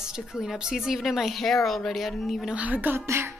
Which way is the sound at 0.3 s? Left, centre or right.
Centre.